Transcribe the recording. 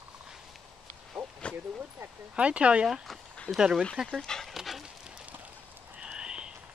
Oh, I hear the woodpecker. Hi, Talia. Is that a woodpecker? Mm-hmm.